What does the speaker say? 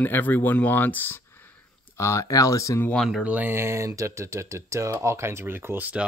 Everyone wants. Alice in Wonderland, da, da, da, da, da, all kinds of really cool stuff.